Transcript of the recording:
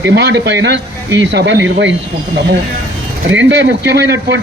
Demand పైన ఈ సభ నిర్వహించుకుంటున్నాము. రెండో ముఖ్యమైనటువంటి